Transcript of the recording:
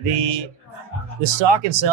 The stock itself.